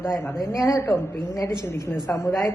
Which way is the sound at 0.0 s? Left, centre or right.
Left.